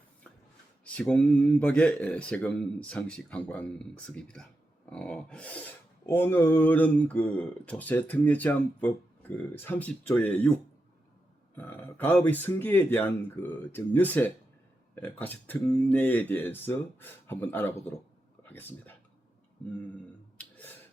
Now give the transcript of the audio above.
시공박의 세금 상식 한광석입니다. 오늘은 그 조세특례제한법 그 30조의 6 가업의 승계에 대한 그 증여세 과세특례에 대해서 한번 알아보도록 하겠습니다.